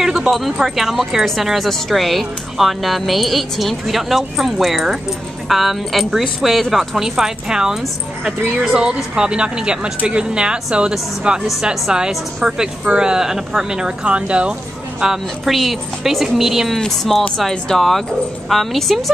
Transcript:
Here to the Baldwin Park Animal Care Center as a stray on May 18th. We don't know from where. And Bruce weighs about 25 pounds. At 3 years old, he's probably not going to get much bigger than that, so this is about his set size. It's perfect for an apartment or a condo. Pretty basic medium, small size dog. And he seems